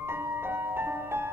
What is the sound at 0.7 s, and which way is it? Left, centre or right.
Music, right.